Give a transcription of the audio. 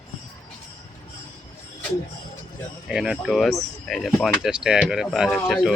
এখানে টোস্ট, এই যে 50 টাকা করে পাওয়া যাচ্ছে।